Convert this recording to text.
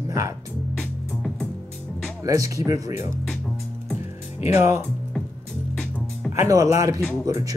Not. Let's keep it real. You know, I know a lot of people who go to church.